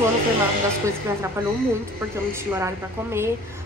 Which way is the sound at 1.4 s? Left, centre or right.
Centre.